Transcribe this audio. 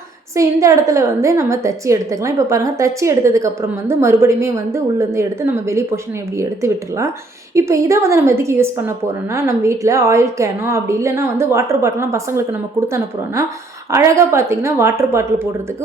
So இந்த இடத்துல வந்து நம்ம தச்சு எடுத்துக்கலாம். இப்போ பாருங்கள், தச்சு எடுத்ததுக்கப்புறம் வந்து மறுபடியுமே வந்து உள்ளேருந்து எடுத்து நம்ம வெளி போர்ஷனை எப்படி எடுத்து விட்டுடலாம். இப்போ இதை வந்து நம்ம எதுக்கு யூஸ் பண்ண போகிறோம்னா, நம்ம வீட்டில் ஆயில் கேனோ அப்படி இல்லைன்னா வந்து வாட்டர் பாட்டிலாம் பசங்களுக்கு நம்ம கொடுத்து அனுப்புகிறோன்னா அழகாக பார்த்தீங்கன்னா வாட்டர் பாட்டில் போடுறதுக்கு.